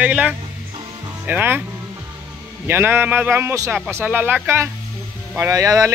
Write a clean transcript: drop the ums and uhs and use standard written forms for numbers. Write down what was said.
Regla, ¿verdad? Ya nada más vamos a pasar la laca para ya darle.